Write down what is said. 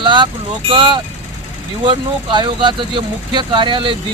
लाख लोक निवडणूक आयोगाचं जे मुख्य कार्यालय.